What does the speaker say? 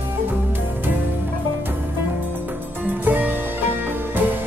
(no speech)